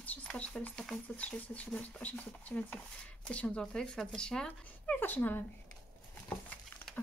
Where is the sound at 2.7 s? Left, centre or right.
Centre.